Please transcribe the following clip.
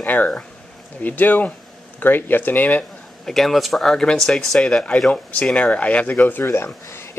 Error. If you do, great, you have to name it. Again, let's for argument's sake say that I don't see an error. I have to go through them.